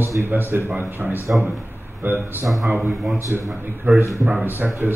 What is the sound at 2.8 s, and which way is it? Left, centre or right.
Speech, centre.